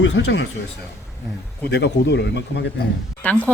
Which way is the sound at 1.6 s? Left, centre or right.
Left.